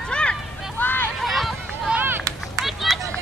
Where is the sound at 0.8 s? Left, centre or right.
Left.